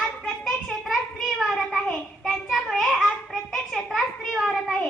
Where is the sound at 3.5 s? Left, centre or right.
Centre.